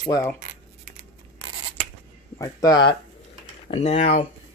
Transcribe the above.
Well, like that. And now,